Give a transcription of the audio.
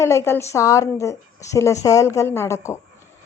சூழ்நிலைகள் சார்ந்து சில செயல்கள் நடக்கும்.